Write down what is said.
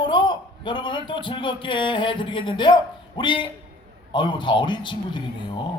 여러분을 또 즐겁게 해드리겠는데요. 우리 아유 다 어린 친구들이네요.